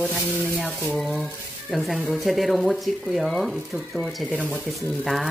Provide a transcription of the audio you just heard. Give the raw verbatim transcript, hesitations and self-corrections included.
다니느냐고 영상도 제대로 못 찍고요. 유튜브도 제대로 못했습니다.